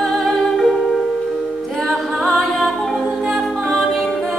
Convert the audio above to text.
Der har jeg rod der fra min.